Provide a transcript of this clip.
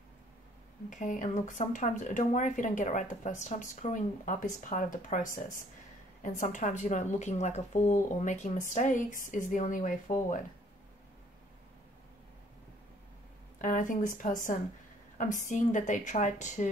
Okay, and look, sometimes, don't worry if you don't get it right the first time. Screwing up is part of the process. And sometimes, you know, looking like a fool or making mistakes is the only way forward. And I think this person, I'm seeing that they tried to